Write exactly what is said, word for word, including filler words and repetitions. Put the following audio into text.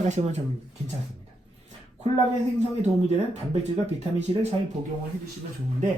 하시면 좀 괜찮습니다. 콜라겐 생성에 도움이 되는 단백질과 비타민씨를 잘 복용을 해주시면 좋은데.